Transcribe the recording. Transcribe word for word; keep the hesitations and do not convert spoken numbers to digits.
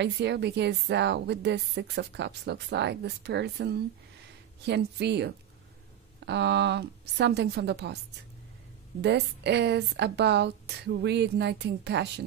Here, because uh, with this Six of Cups, looks like this person can feel uh, something from the past. This is about reigniting passion.